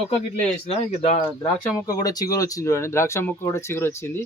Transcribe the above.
మొక్కకి ఇట్లా చేసిన ఇక ద్రాక్ష మొక్క కూడా చిగురు వచ్చింది చూడండి. ద్రాక్ష మొక్క కూడా చిగురు వచ్చింది.